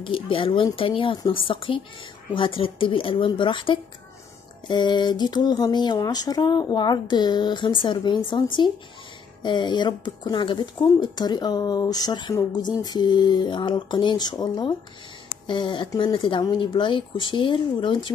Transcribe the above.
بألوان تانية، هتنسقي وهترتبي الألوان براحتك. دي طولها 110 وعرض 45 سنتي. يا رب تكون عجبتكم الطريقة والشرح موجودين على القناة ان شاء الله. أتمنى تدعموني ب like و share، ولو انت.